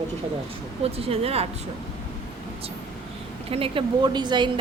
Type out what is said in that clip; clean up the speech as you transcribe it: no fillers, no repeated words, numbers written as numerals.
25,800। 25,800। আচ্ছা, এখানে একটা বো ডিজাইন।